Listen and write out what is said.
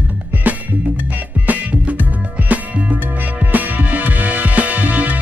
(no speech)